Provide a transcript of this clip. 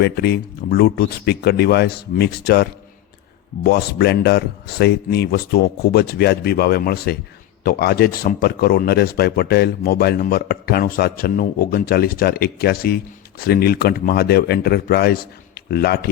Battery, Bluetooth speaker device, mixer, Bosch blender સહિતની વસ્તુઓ ખૂબ જ વ્યાજબી ભાવે મળશે. તો આજે જ સંપર્ક કરો Nareshbhai Patel, mobile number 98796 39481, Shri Nilkanth Mahadev enterprise, લાઠી.